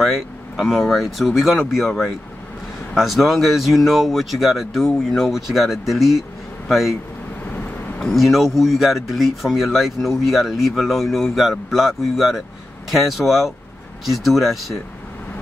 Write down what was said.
Right? I'm alright too. We're gonna be alright. As long as you know what you gotta do, you know what you gotta delete, like, you know who you gotta delete from your life, you know who you gotta leave alone, you know who you gotta block, who you gotta cancel out. Just do that shit.